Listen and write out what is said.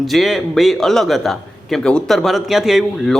જે બે અલગ હતા. કેમ કે ઉત્તર ભારત ક્યાંથી આવ્યું?